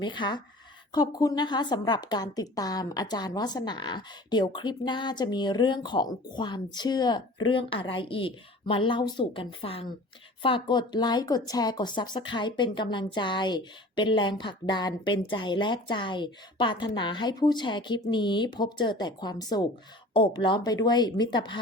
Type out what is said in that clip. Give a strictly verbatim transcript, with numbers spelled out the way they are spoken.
ไหมคะ ขอบคุณนะคะสำหรับการติดตามอาจารย์วาสนา เดี๋ยวคลิปหน้าจะมีเรื่องของความเชื่อเรื่องอะไรอีก มาเล่าสู่กันฟัง ฝากกดไลค์ กดแชร์ กด Subscribe เป็นกำลังใจ เป็นแรงผลักดัน เป็นใจแลกใจ ปรารถนาให้ผู้แชร์คลิปนี้พบเจอแต่ความสุข โอบล้อมไปด้วยมิตรภาพ